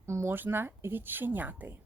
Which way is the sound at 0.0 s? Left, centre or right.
Right.